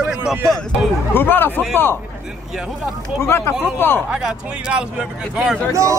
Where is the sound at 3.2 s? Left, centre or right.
Left.